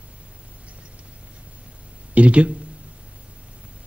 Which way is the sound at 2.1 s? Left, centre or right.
Right.